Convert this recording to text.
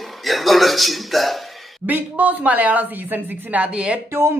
എന്നുള്ളൊരു ചിന്ത. Big boss Malayalam season 6-നകത്ത് ഏറ്റവും